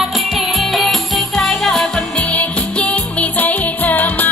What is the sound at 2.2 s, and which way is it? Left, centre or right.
Music, left.